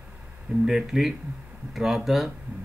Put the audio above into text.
Immediately draw the